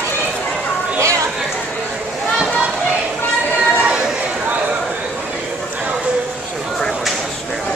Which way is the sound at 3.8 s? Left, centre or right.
Centre.